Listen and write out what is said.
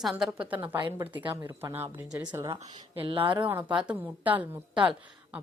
சந்தர்ப்பத்தை நான் பயன்படுத்திக்காமல் இருப்பேனா அப்படின்னு சொல்லி சொல்கிறான். எல்லாரும் அவனை பார்த்து முட்டாள் முட்டாள்.